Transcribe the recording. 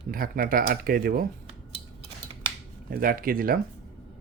ঢাকনাটা আটকে দেব। এই যে আটকে দিলাম।